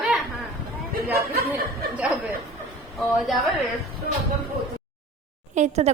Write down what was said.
হ্যাঁ, যাবে যাবে, ও যাবে। এই তো।